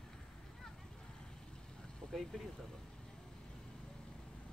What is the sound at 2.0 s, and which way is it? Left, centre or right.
Vehicle, centre.